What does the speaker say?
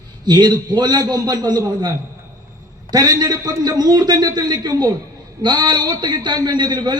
ഏത് കൊലകൊമ്പൻ വന്ന് പറഞ്ഞാൽ തെരഞ്ഞെടുപ്പിന്റെ മൂർധന്യത്തിൽ നിൽക്കുമ്പോൾ 4 വോട്ട് കിട്ടാൻ വേണ്ടി അതിൽ.